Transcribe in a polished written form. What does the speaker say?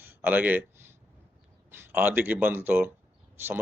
అలాగే ఆర్థిక ఇబ్బందులతో.